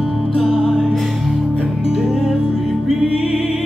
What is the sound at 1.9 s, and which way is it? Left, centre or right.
Music, centre.